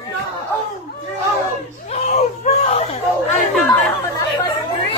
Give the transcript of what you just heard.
Oh, no, bro!